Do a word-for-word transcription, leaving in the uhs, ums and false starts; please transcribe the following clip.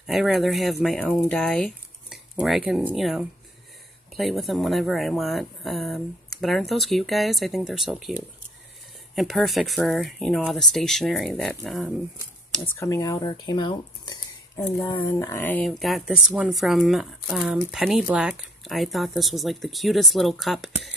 I rather have my own die where I can, you know, play with them whenever I want. Um, but aren't those cute, guys? I think they're so cute. And perfect for, you know, all the stationery that um, is coming out or came out. And then I got this one from um, Penny Black. I thought this was like the cutest little cup.